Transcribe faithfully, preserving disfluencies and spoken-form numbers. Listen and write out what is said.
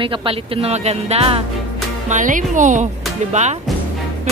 May kapalit yun na maganda. Malay mo, di ba?